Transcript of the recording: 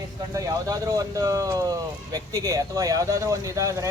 ಇಸ್ಕೊಂಡು ಯಾವುದಾದ್ರೂ ಒಂದು ವ್ಯಕ್ತಿಗೆ ಅಥವಾ ಯಾವುದಾದ್ರೂ ಒಂದು ಇದಾದರೆ.